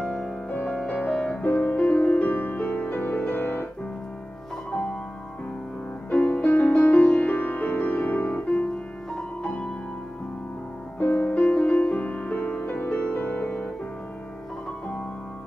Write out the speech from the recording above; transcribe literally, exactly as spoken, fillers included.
(no speech)